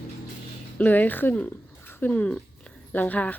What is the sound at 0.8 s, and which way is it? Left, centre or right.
Speech, centre.